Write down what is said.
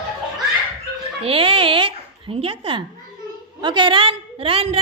ಏ, ಹಂಗ್ಯಾಕ? Okay, run, run.